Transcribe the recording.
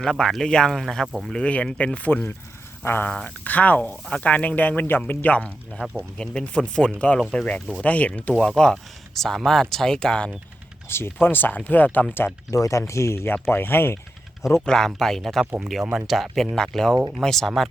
ระบาดหรือยังนะครับผมหรือเห็นเป็นฝุ่น ข้าวอาการแดงๆเป็นหย่อมเป็นหย่อมนะครับผมเห็นเป็นฝุ่นๆก็ลงไปแหวกดูถ้าเห็นตัวก็สามารถใช้การ ฉีดพ่นสารเพื่อกำจัดโดยทันที อย่าปล่อยให้รุกลามไปนะครับผมเดี๋ยวมันจะเป็นหนักแล้วไม่สามารถ